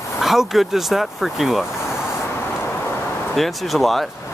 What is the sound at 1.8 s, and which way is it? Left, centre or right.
Vehicle, left.